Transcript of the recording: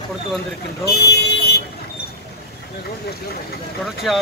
கொடுத்து வந்திருக்கின்றோம். தொடர்ச்சியாக.